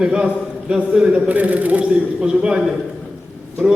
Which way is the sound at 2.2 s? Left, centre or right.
Centre.